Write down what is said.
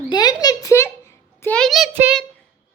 Devletin.